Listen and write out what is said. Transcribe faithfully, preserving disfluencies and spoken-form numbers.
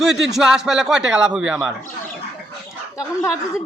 দুই তিনশো হাঁস পাইলে কয় টাকা লাভ হবে আমার? তখন ভাবছি যে।